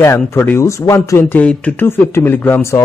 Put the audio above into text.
Can produce 128 to 250 milligrams of